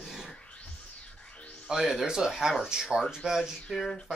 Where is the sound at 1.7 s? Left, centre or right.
Centre.